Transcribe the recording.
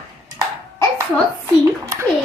É só 5.